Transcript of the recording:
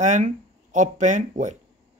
N open well.